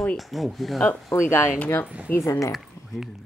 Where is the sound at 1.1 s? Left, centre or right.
Left.